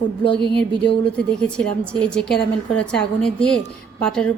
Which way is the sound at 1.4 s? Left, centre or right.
Centre.